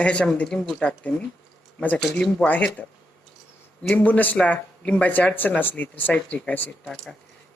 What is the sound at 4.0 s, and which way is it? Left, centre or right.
Speech, left.